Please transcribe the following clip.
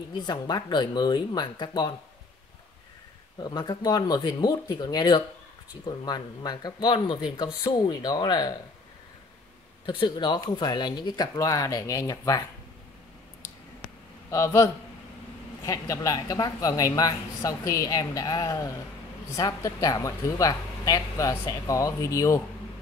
Những cái dòng bát đời mới màng carbon. Màng carbon mà viền mút thì còn nghe được, chỉ còn màng carbon mà viền cao su thì đó là thực sự đó không phải là những cái cặp loa để nghe nhạc vàng. Vâng, hẹn gặp lại các bác vào ngày mai sau khi em đã ráp tất cả mọi thứ vào test và sẽ có video.